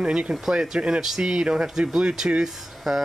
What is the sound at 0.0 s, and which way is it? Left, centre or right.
Speech, right.